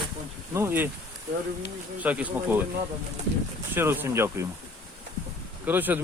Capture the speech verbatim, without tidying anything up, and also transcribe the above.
Ну і всякі смаколики. Щиро всім дякуємо. Коротше,